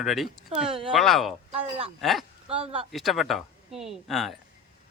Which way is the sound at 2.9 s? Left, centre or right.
Centre.